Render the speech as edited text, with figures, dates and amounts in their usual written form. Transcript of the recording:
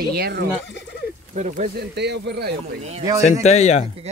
Hierro. Pero fue centella o fue rayo, pues. Centella.